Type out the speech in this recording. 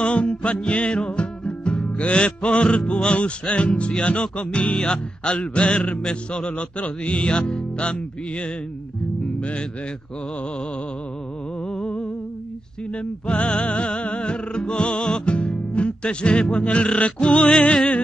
Compañero que por tu ausencia no comía, al verme solo el otro día también me dejó. Sin embargo, te llevo en el recuerdo.